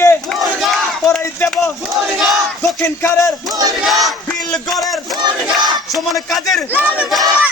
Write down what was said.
পরাই দেব দক্ষিণ খারের বিলগড়ের সমান কাজের।